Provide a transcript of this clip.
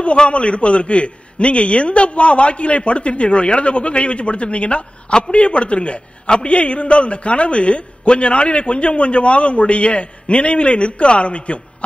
போகாமல் இருப்பதற்கு நீங்க எந்த வாக்கிலே படுத்திருந்தீர்களோ, இடது பக்கம் கை வச்சு படுத்திருந்தீங்கன்னா அப்படியே படுத்துருங்க. அப்படியே இருந்தால் இந்த கனவு கொஞ்ச நாளிலே கொஞ்சம் கொஞ்சமாக உங்களுடைய நினைவிலே நிற்க ஆரம்பிக்கும்.